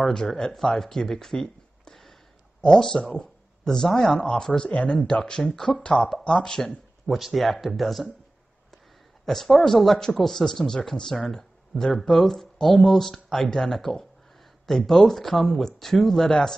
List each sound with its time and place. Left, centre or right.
0.0 s speech: centre
0.7 s a sound: centre
2.6 s speech: centre
4.6 s speech: left
6.6 s speech: centre
9.2 s speech: centre